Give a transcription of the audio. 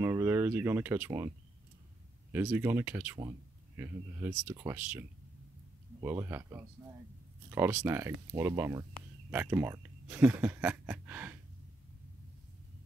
Over there, is he going to catch one? Is he going to catch one? Yeah, that is the question. Will it happen? Caught a snag. Caught a snag. What a bummer. Back to Mark.